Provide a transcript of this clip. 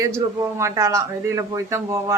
ஏஜில் போக மாட்டாளாம், வெளியில் போய் தான் போவாள்.